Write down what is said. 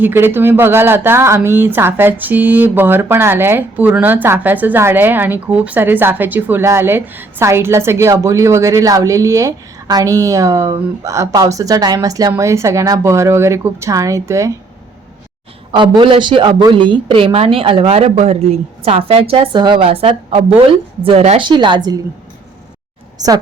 इकडे तुम्ही बघाल आता आम्ही चाफ्याची बहर पण आलाय. पूर्ण चाफ्याचं झाड आहे आणि खूप सारे चाफ्याची फुलं आलेत. साईडला सगळी अबोली वगैरे लावलेली आहे आणि पावसाचा टाइम असल्यामुळे सगळ्यांना बहर वगैरे खूप छान येतोय. अबोल अशी अबोली प्रेमाने अलवार बहरली, चाफ्याच्या सहवासात अबोल जराशी लाजली.